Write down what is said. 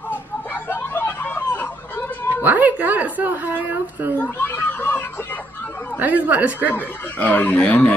Why he got it so high up though? Like he's about to scrape it. Oh yeah,